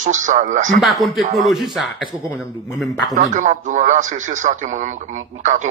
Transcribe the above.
Sous sa la. M pa konn teknoloji sa. Èske w konprann sa m di w? Mwen menm m pa konnen. Sa ke m ap di w la, se sa ke mwen menm m ka.